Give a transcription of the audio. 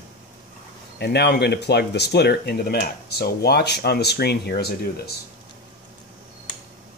And now I'm going to plug the splitter into the Mac. So watch on the screen here as I do this.